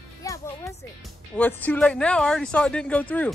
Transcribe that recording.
Yeah, what was it? Well, it's too late now. I already saw it didn't go through.